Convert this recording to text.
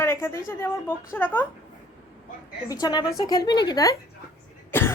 রেখে দিয়েছে, দিয়ে আবার বকছে। দেখো, বিছানায় বসে খেলবি নাকি তাই?